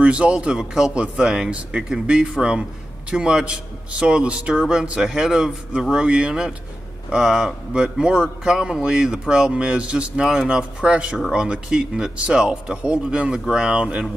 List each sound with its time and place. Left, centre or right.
0.0 s speech: centre